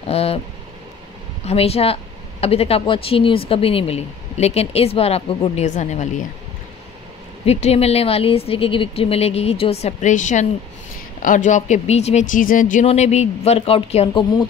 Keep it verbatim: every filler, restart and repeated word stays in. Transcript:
आ, हमेशा अभी तक आपको अच्छी न्यूज़ कभी नहीं मिली, लेकिन इस बार आपको गुड न्यूज़ आने वाली है। विक्ट्री मिलने वाली है, इस तरीके की विक्ट्री मिलेगी कि जो सेपरेशन और जो आपके बीच में चीज़ें, जिन्होंने भी वर्कआउट किया उनको मुंह।